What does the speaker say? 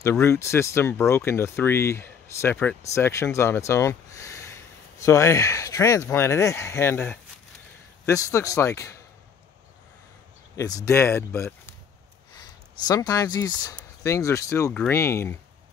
The root system broke into three separate sections on its own. So I transplanted it, and this looks like it's dead, but sometimes these things are still green.